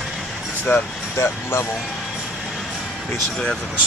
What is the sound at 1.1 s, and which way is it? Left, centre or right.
Speech, left.